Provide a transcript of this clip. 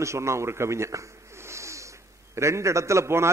சொன்னான் ஒரு கவிஞன். ரெண்டு இடத்துல போனாலும்.